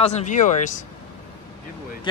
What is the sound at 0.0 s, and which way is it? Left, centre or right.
Speech, left.